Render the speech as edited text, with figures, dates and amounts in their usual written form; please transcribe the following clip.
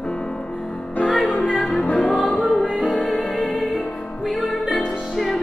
I will never go away. We were meant to share.